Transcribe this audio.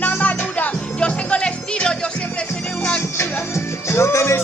Madura. Yo tengo el estilo, yo siempre seré una altura. No tenéis.